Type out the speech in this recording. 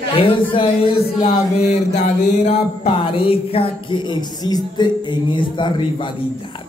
Esa es la verdadera pareja que existe en esta rivalidad.